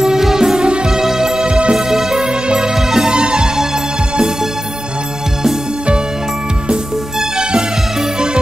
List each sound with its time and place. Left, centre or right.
0.0 s music: centre
1.9 s music: centre
3.2 s music: right
6.7 s music: centre